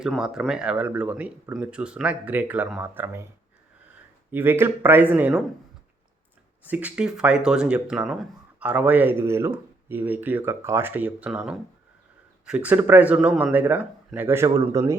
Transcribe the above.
మాత్రమే అవైలబుల్గా ఉంది. ఇప్పుడు మీరు చూస్తున్న గ్రే కలర్ మాత్రమే. ఈ వెహికల్ ప్రైస్ నేను 65,000 చెప్తున్నాను. 65,000 ఈ వెహికల్ యొక్క కాస్ట్ చెప్తున్నాను. ఫిక్స్డ్ ప్రైస్ ఉండవు, మన దగ్గర నెగోషియబుల్ ఉంటుంది.